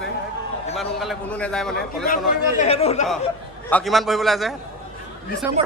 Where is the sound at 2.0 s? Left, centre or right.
Left.